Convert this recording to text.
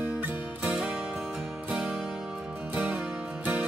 (no speech)